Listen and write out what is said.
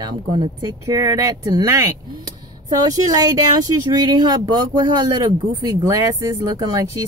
I'm gonna take care of that tonight. So she laid down, she's reading her book with her little goofy glasses, looking like she's